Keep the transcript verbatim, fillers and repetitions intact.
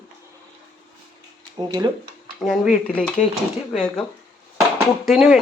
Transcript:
എങ്കിലും ഞാൻ വീട്ടിലേക്ക് ആക്കിയിട്ട് വേഗം പുട്ടിന് വേണ്ടി.